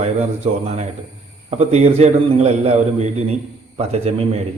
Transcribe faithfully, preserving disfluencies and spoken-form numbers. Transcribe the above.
വയറ് നിറച്ച് ചോറിനാനായിട്ട്. അപ്പോൾ തീർച്ചയായിട്ടും നിങ്ങളെല്ലാവരും വീട്ടിൽ ഇനി പച്ചച്ചെമ്മീൻ മേടിക്കും.